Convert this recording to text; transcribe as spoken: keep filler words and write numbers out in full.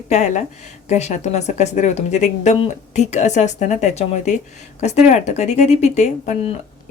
प्यायला, घशातून असं कसं तरी होतं, म्हणजे ते एकदम थिक असं असतं ना, त्याच्यामुळे ते कसं तरी वाटतं. कधी कधी पिते पण.